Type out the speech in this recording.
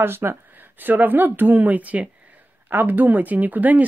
Важно. Все равно думайте, обдумайте, никуда не